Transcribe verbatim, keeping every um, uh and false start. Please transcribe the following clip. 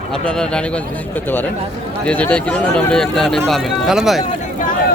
আপনারা রানীগঞ্জ ভিজিট করতে পারেন, যে যেটাই কিনেন মোটামুটি একটা হাটে পাবেন। সালাম ভাই।